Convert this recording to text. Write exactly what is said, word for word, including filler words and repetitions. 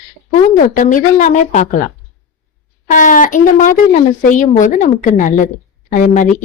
பூந்தோட்டம் இதெல்லாமே பார்க்கலாம். ஆஹ் இந்த மாதிரி நம்ம செய்யும் போது நமக்கு நல்லது. அதே மாதிரி.